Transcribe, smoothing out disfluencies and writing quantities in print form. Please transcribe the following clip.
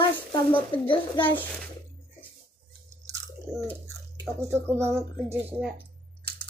Guys, tambah pedas guys. Aku suka banget pedasnya.